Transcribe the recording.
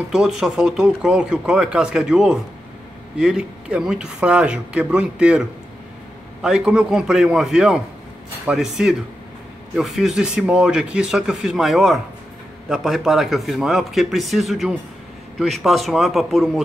Todo, só faltou o col, que o col é casca de ovo e ele é muito frágil, quebrou inteiro. Aí, como eu comprei um avião parecido, eu fiz esse molde aqui, só que eu fiz maior. Dá para reparar que eu fiz maior, porque preciso de um espaço maior para pôr o motor.